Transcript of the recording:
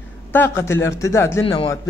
طاقة الارتداد للنواة.